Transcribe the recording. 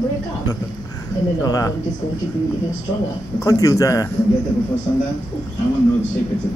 Break up. And then our bond is going to be even stronger. 看球啫。 Can we get there before sundown? I want to know the secret to